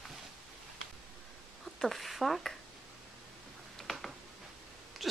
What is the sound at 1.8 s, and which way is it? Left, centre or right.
Speech, centre.